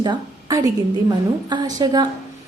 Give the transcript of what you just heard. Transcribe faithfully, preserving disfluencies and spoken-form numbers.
అడిగింది మను ఆశగా.